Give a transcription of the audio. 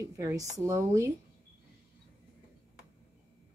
Very slowly.